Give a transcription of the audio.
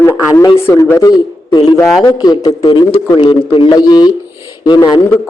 அன்னை சொல்வதை தெளிவாக கேட்டு தெரிந்து கொள் என் பிள்ளையே, என் அன்பு.